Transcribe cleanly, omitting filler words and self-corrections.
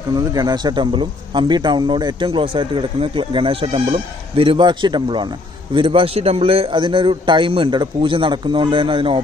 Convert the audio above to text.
കിടക്കുന്നത് ഗണേശ ടെമ്പിളും ഹംപി ടൗണിനോട് ഏറ്റവും ക്ലോസ് ആയിട്ട് കിടക്കുന്നത് ഗണേശ ടെമ്പിളും വിരൂപാക്ഷി ടെമ്പിളുമാണ്. വിരൂപാക്ഷി ടെമ്പിൾ അതിനൊരു ടൈം ഉണ്ട്. അവിടെ പൂജ നടക്കുന്നതുകൊണ്ട് തന്നെ അതിന്.